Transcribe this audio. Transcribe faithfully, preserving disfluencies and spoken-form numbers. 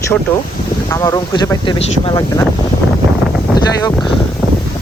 ছোট, আমার রুম খুঁজে পাইতে বেশি সময় লাগবে না। তো যাই হোক।